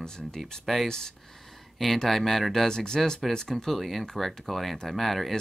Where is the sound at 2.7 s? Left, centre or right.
Left.